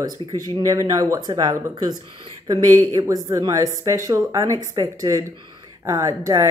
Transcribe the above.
Because you never know what's available. Because for me, it was the most special, unexpected day.